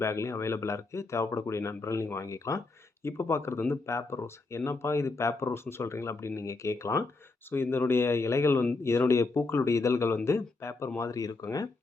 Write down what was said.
பேக்லேயும் அவைலபிளாக இருக்குது. தேவைப்படக்கூடிய நண்பர்கள் நீங்கள் வாங்கிக்கலாம். இப்போ பார்க்குறது வந்து பேப்பர் ரோஸ். என்னப்பா இது பேப்பர் ரோஸ்னு சொல்கிறீங்களா அப்படின்னு நீங்கள் கேட்கலாம். ஸோ இதனுடைய இலைகள் வந்து, இதனுடைய பூக்களுடைய இதழ்கள் வந்து பேப்பர் மாதிரி இருக்குங்க.